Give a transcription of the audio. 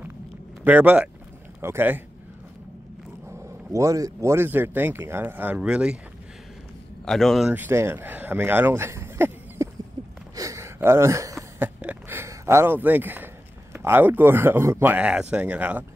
Bare butt, okay? What is their thinking? I don't understand. I mean, I don't think I would go around with my ass hanging out.